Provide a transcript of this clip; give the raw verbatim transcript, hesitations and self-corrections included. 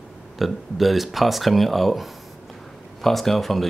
The, there is pus coming out, pus coming out from the